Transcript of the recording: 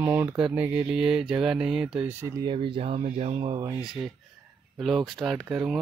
Mount करने के लिए जगह नहीं है, तो इसीलिए अभी जहाँ मैं जाऊँगा वहीं से व्लॉग स्टार्ट करूँगा।